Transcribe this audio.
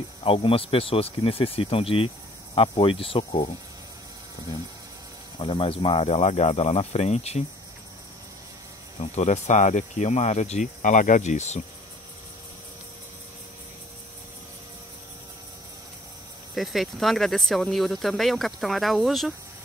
Algumas pessoas que necessitam de apoio, de socorro. Tá vendo? Olha mais uma área alagada lá na frente. Então toda essa área aqui é uma área de alagadiço. Perfeito. Então agradecer ao Nildo também, ao Capitão Araújo.